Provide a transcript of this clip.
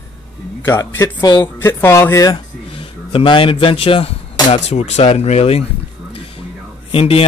Got Pitfall here. The Mayan Adventure. Not too exciting, really. Indiana.